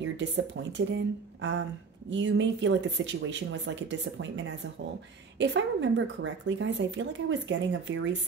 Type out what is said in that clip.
You're disappointed in. You may feel like the situation was like a disappointment as a whole. If I remember correctly, guys, I feel like I was getting a very